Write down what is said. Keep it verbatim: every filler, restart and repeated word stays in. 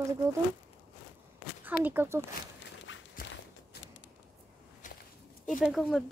Wat ik wil doen. Gaan die kant op. Hier ben ik ook met.